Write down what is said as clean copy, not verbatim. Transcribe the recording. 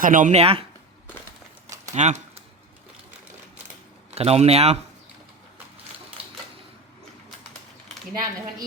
ขนมเนี่ย เอา ขนมเนี่ยเอา กินน้ำให้มัน